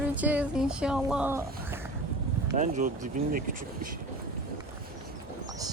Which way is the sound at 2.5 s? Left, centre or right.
Right.